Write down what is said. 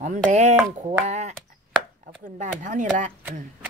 หอมแดง ขั่ว เอาพื้นบ้านเฮานี่ละ